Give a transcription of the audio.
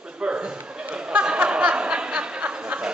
For the birds.